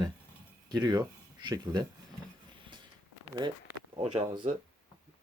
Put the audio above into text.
Giriyor şu şekilde. Ve ocağınızı.